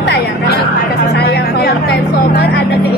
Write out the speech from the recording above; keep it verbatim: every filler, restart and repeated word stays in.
Ya, kasih, kasih sayang Valentine so far ada.